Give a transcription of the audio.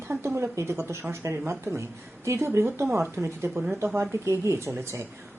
সিদ্ধান্তমূলক নীতিগত সংস্কারের মাধ্যমে তৃতীয় বৃহত্তম অর্থনীতিতে পরিণত হওয়ার দিকে এগিয়ে চলেছে।